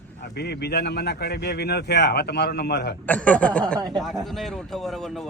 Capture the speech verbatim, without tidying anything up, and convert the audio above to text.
અભી બીજા નંબરના કડે બે વિનર થયા, હવે તમારો નંબર હે. લાગતું નહીં રોઠો બરોબર નો.